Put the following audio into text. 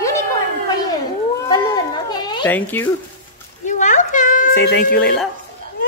Unicorn for you. Balloon, okay? Thank you. You're welcome. Say thank you, Layla.